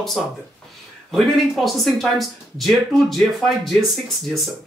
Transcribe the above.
Are there. Remaining processing times J2, J5, J6, J7.